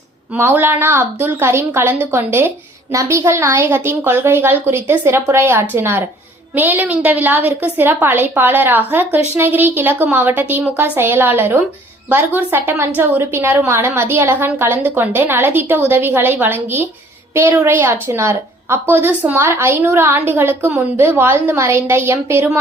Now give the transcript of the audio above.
மௌலானா அப்துல் கரீம் கலந்து கொண்டு நபிகள் நாயகத்தின் கொள்கைகள் குறித்து சிறப்புரையாற்றினார். மேலும் இந்த விழாவிற்கு சிறப்பு அழைப்பாளராக கிருஷ்ணகிரி கிழக்கு மாவட்ட திமுக செயலாளரும் பர்கூர் சட்டமன்ற உறுப்பினருமான மதியழகன் கலந்து கொண்டு நலத்திட்ட உதவிகளை வழங்கி பேருரையாற்றினார். அப்போது சுமார் 500 ஆண்டுகளுக்கு முன்பு வாழ்ந்து மறைந்த எம்.